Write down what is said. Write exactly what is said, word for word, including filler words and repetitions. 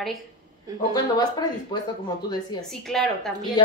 Pareja. O cuando vas predispuesto, como tú decías. Sí, claro, también.